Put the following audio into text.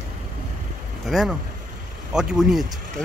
Tá vendo? Ó que bonito, tá